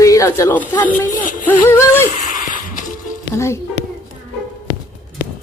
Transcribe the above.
เราจะหลบทันไหมเนี่ย เฮ้ยเฮ้ยเฮ้ยเฮ้ย อะไร